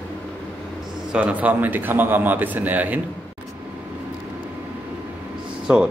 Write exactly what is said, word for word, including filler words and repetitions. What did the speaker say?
So, dann fahren wir die Kamera mal ein bisschen näher hin. So,